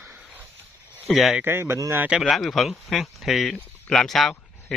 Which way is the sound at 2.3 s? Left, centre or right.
Centre.